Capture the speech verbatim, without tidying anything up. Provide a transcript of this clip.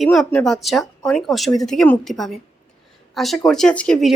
এবং আপনার বাচ্চা অনেক অসুবিধা থেকে মুক্তি পাবে। আশা করছি আজকে ভিডিও।